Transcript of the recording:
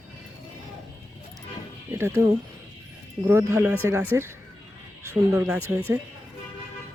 এটাতেও গ্রোথ ভালো আছে গাছের, সুন্দর গাছ হয়েছে।